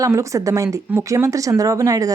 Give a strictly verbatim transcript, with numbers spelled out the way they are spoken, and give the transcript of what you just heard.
అమలుకు సిద్ధమైంది. ముఖ్యమంత్రి చంద్రబాబు నాయుడు.